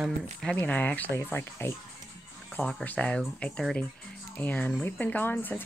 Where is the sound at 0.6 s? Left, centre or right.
Centre.